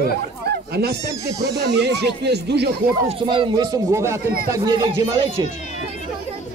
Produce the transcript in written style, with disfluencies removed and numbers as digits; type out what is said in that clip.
A następny problem je, że tu jest dużo chłopów, co majōm łysą głowę, a ten ptak nie wie, gdzie ma lecieć.